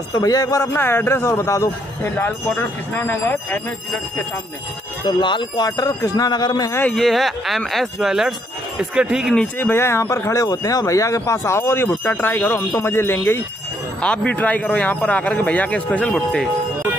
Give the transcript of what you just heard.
तो भैया एक बार अपना एड्रेस और बता दो। ये लाल quarter Krishna Nagar MS jewellers के सामने। तो लाल क्वार्टर कृष्णा नगर में है, ये है MS jewellers, इसके ठीक नीचे ही भैया यहाँ पर खड़े होते हैं। और भैया के पास आओ और ये भुट्टा ट्राई करो, हम तो मजे लेंगे ही, आप भी ट्राई करो यहाँ पर आकर के भैया के स्पेशल भुट्टे।